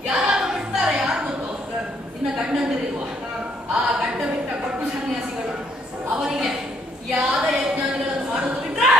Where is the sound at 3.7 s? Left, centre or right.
Right.